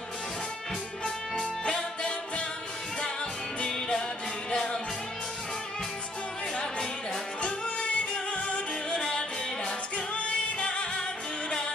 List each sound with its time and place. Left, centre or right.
1.4 s music: left
7.4 s music: left
8.9 s music: left
9.9 s music: left